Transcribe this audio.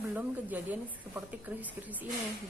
Belum kejadian seperti krisis-krisis ini.